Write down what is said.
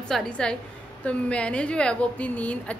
सारी सारी। तो मैंने जो है वो अपनी नींद।